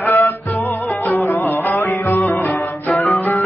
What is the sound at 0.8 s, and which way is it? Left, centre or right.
Music, centre.